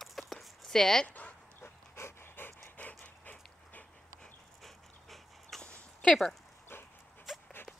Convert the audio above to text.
Sit. Cooper.